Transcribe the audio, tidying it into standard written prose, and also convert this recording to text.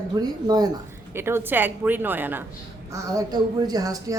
1 ভরি 9 আনা। এটা হচ্ছে 1 ভরি 9 আনা। আর একটা উপরে যে হাঁসটি।